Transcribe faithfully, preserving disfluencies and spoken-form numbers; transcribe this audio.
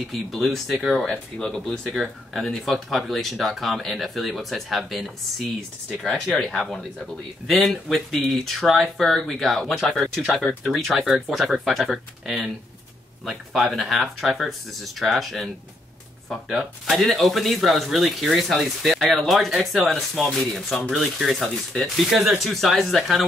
P blue sticker or F T P logo blue sticker, and then the fuck the population dot com and affiliate websites have been seized sticker. I actually already have one of these, I believe. Then with the Triferg, we got one Triferg, two Triferg, three Triferg, four Triferg, five Triferg, and like five and a half Trifergs. This is trash and fucked up. I didn't open these, but I was really curious how these fit. I got a large X L and a small medium, so I'm really curious how these fit. Because they're two sizes, I kind of